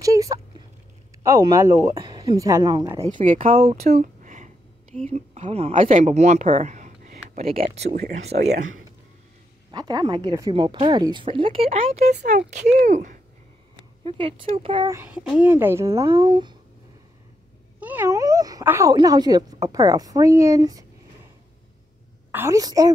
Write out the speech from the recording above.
Jesus. Oh, my Lord. Let me see how long are they. They get cold, too. These, hold on. I think but one pair. But they got two here. So, yeah. I think I might get a few more pair of these. Look at, ain't this so cute? You get two pair and they long. Oh, no, you get a pair of friends. Oh, this